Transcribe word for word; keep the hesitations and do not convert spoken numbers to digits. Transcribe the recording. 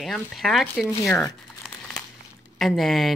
Jam-packed in here. And then